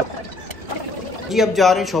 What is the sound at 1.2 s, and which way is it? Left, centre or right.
Speech, centre.